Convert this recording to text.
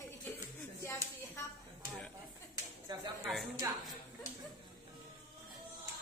Siap-siap. Ya. Siap-siap Sunda.